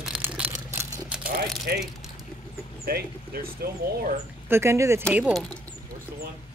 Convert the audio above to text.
All right, hey, there's still more. Look under the table. Where's the one?